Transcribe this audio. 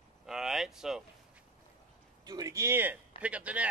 All right, so do it again. Pick up the net.